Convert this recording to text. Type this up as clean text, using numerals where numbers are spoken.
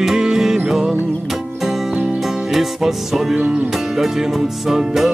Имен и способен дотянуться до.